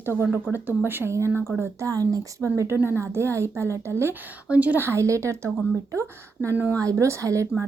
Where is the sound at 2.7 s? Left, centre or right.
Right.